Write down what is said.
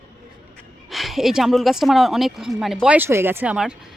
এই জামরুল গাছটা আমার অনেক মানে বয়স হয়ে গেছে আমার।